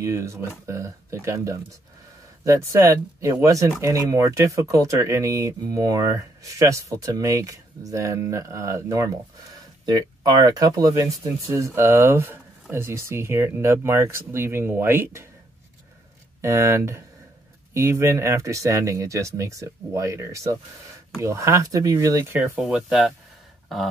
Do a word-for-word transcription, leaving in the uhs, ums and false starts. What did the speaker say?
Use with the, the Gundams. That said, it wasn't any more difficult or any more stressful to make than uh, normal. There are a couple of instances of, as you see here, nub marks leaving white, and even after sanding, it just makes it whiter. So you'll have to be really careful with that.